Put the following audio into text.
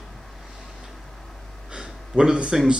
One of the things